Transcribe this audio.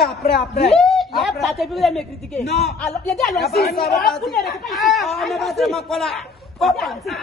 Après, après. Oui, il y a pas vous allez me critiquer. Non. Alors, il a dit allons-y. Vous ne restez pas ici. Oh, mais pas tellement quoi là. Faut partir.